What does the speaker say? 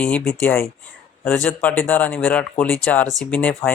भीती आहे. रजत पाटीदार आणि विराट कोहलीच्या आरसीबीने.